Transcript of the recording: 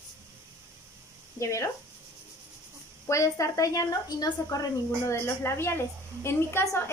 ¿Ya vieron? Puede estar tallando y no se corre ninguno de los labiales. En mi caso,